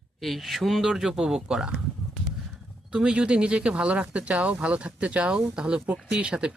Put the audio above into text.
এই সৌন্দর্য উপভোগ করা। তুমি যদি নিজেকে ভালো রাখতে চাও, ভালো থাকতে চাও, তাহলে প্রকৃতির সাথে।